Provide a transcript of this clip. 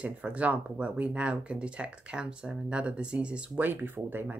For example, where we now can detect cancer and other diseases way before they manifest.